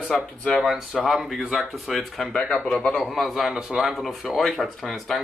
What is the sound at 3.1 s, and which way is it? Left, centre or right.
Speech, centre.